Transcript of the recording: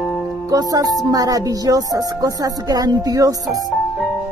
Cosas maravillosas, cosas grandiosas.